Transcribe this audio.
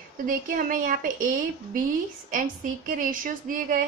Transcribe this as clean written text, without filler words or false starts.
तो देखिए हमें यहाँ पे A, B and C के रेशियोज दिए गए।